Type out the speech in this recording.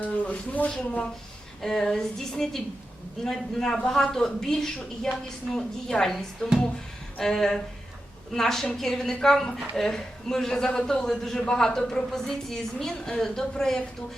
Зможемо здійснити набагато більшу і якісну діяльність. Тому нашим керівникам ми вже заготовили дуже багато пропозицій і змін до проєкту.